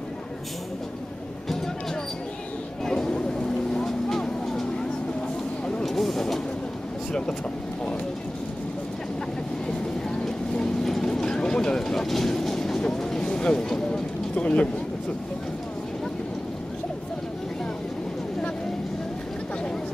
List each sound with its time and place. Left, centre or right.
2.8 s vehicle: centre
5.9 s vehicle: centre
7.1 s speech: centre
10.5 s vehicle: centre
14.3 s a sound: left